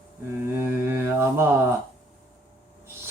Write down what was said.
아마.